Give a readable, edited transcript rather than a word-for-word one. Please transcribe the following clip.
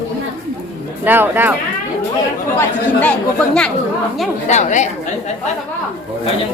เดาเดา ว่าจะกินได้กูเบิ่งยากอยู่ยัง เดาแหละ